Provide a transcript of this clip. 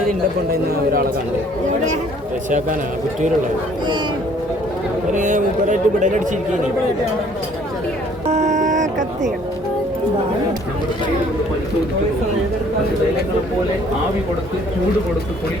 എന്റെ ഒപ്പം ഉണ്ടായിരുന്ന ഒരാളെ കണ്ട് രക്ഷാക്കാനാ കുറ്റൂരുള്ളത്. ഒരു മുപ്പരായിട്ട് വിടലടിച്ചിരിക്കുന്നു. കത്തികൾ. പോലെ ആവി കൊടുത്ത് ചൂട് കൊടുത്ത്.